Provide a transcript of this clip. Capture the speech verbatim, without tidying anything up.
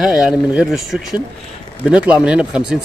يعني من غير restriction، بنطلع من هنا ب خمسين.